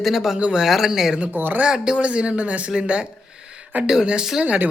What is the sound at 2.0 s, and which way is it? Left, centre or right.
Speech, right.